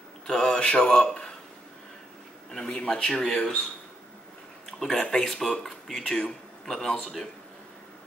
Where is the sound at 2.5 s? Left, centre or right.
Centre.